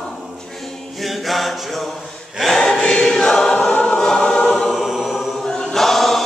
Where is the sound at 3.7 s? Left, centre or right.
Left.